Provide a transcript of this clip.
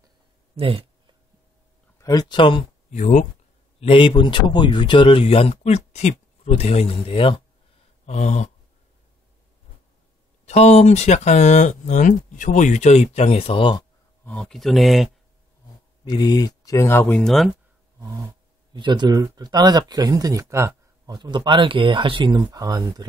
네, 별점 6, 레이븐 초보 유저를 위한 꿀팁으로 되어 있는데요. 처음 시작하는 초보 유저 입장에서 기존에 미리 진행하고 있는 유저들을 따라잡기가 힘드니까 좀 더 빠르게 할 수 있는 방안들을.